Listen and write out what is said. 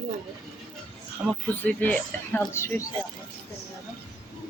Ama fuzuli alışveriş yapmak istemiyorum.